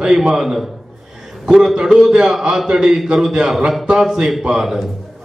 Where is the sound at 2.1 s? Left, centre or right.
Centre.